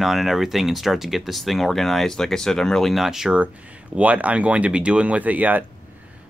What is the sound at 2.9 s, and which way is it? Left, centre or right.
Speech, centre.